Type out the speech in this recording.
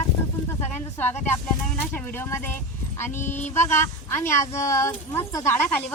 तर तुमचं सगळ्यांचं स्वागत आहे आपल्या नवीन अशा व्हिडिओमध्ये. आणि बघा, आम्ही आज मस्त झाडाखाली.